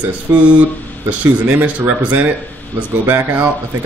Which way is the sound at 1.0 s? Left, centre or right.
Right.